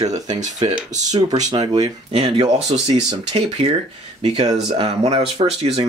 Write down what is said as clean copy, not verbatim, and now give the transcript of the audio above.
Sure that things fit super snugly. And you'll also see some tape here because when I was first using